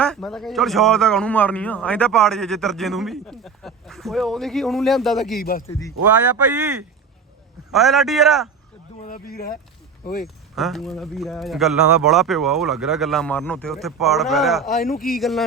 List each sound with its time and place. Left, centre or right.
0.0 s a man's voice: centre
5.4 s speech: left
6.6 s a man's voice: centre
9.0 s speech: left
10.5 s a man's voice: centre
14.8 s speech: left
15.2 s a man's voice: centre